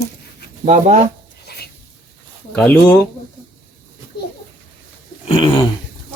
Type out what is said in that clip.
बाबा. कालू.